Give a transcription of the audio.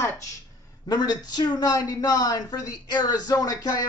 Number to 299 for the Arizona Coyotes.